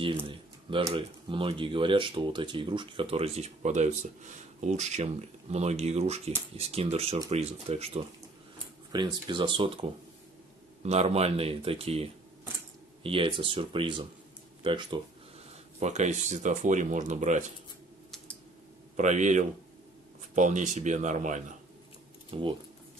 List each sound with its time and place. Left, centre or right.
0.3 s speech: centre
18.9 s speech: right